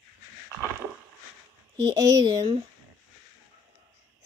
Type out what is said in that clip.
He ate him.